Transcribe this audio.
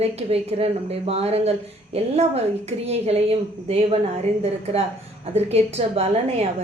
இறக்கி வைக்கிற நம்முடைய பாரங்கள் எல்லா கிரியைகளையும் தேவன் அறிந்திருக்கிறார். அதற்கேற்ற பலனை அவர்.